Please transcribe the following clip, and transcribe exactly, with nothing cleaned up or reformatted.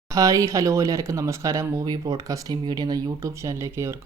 Hi, hello, എല്ലാവർക്കും നമസ്കാരം. Movie broadcasting media എന്ന യൂട്യൂബ് ചാനലിലേക്ക് ഏവർക്കും.